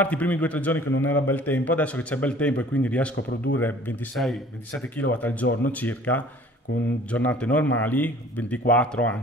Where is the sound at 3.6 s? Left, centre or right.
Centre.